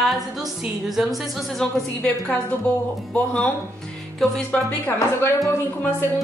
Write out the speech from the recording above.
Base dos cílios. Eu não sei se vocês vão conseguir ver por causa do borrão que eu fiz pra aplicar, mas agora eu vou vir com uma segunda.